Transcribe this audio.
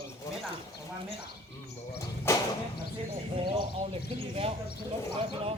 เมตรอ่ะประมาณเมตรอ่ะ โอ้โห เอาเหล็กขึ้นอีกแล้วขึ้นรถอีกแล้วพี่น้อง